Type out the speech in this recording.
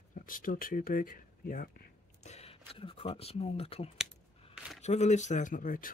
That's still too big. Yeah. It's got quite small little. So whoever lives there is not very tall.